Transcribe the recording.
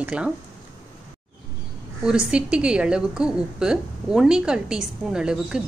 ஒரு சிட்டிகை அளவுக்கு உப்பு, 1.25 டீஸ்பூன் அளவுக்கு.